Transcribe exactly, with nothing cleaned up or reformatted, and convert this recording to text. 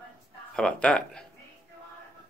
How about that?